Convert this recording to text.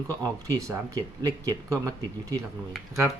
ก็ออกที่ 37 เลข 7 ก็มาติดอยู่ที่หลักหน่วยนะครับ